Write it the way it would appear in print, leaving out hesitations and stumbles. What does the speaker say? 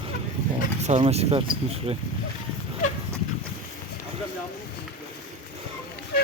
Sarmaşıklar tutmuş burayı.